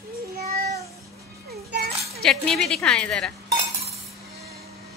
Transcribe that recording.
चटनी भी दिखाएं ज़रा।